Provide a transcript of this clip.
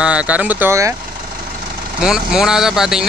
கரும்பு தோகை. மூணாவதாக பார்த்தீங்கன்னா.